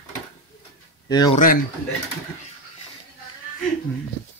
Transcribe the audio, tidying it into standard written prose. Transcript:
Ya oren.